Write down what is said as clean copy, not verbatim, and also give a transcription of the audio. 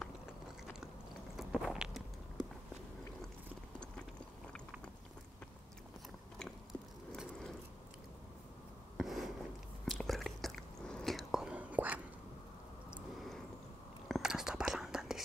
Prurito. Comunque, non sto parlando tantissimo.